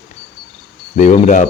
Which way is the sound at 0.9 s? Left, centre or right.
Left.